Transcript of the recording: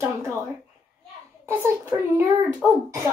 Dumb color. That's like for nerds. Oh, God.